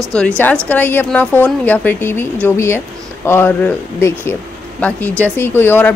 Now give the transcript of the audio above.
तो रिचार्ज कराइए अपना फ़ोन या फिर टीवी जो भी है और देखिए। बाकी जैसे ही कोई और।